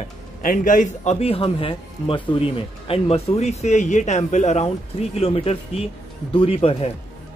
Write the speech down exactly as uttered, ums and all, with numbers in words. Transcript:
And guys अभी हम हैं मसूरी में एंड मसूरी से ये temple around three kilometres की दूरी पर है।